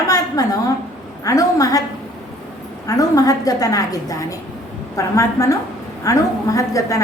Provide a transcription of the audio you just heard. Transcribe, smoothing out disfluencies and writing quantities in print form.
ಪರಮಾತ್ಮನು ಅಣು ಮಹದ್ಗತನಾಗಿದ್ದಾನೆ. ಪರಮಾತ್ಮನು ಅಣು.